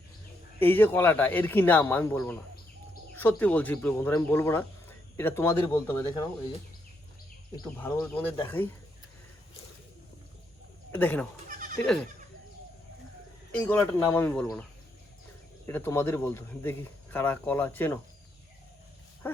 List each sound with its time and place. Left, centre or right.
0.6 s speech: centre
7.5 s speech: centre
10.9 s speech: centre
11.4 s goat: right
13.7 s speech: centre
15.6 s speech: centre
19.2 s speech: centre